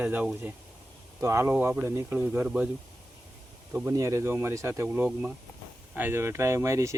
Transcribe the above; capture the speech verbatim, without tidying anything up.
જવું છે. તો હાલો, આપણે નીકળવું ઘર બાજુ. તો બન્યા રહેજો અમારી સાથે વ્લોગમાં. આજે હવે ટ્રાય મારી છે.